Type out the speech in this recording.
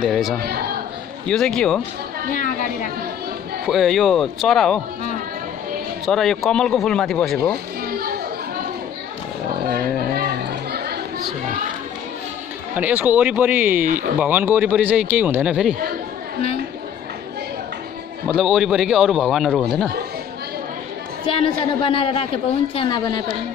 धेरै छ। यो चाहिँ के हो? यहाँ अगाडि राख्नु। यो चरा हो? चरा यो कमलको फुलमाथि बसेको हो। ए, अनि यसको वरिपरि भगवानको वरिपरि चाहिँ केही हुँदैन फेरि? मतलब वरिपरि कि अरू भगवानहरू हुँदैन? सानो सानो बनाएर राखे पनि हुन्छ, नबनाए पनि।